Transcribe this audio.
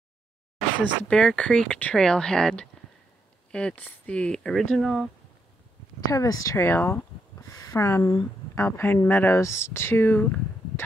This is the Bear Creek Trailhead. It's the original Tevis Trail from Alpine Meadows to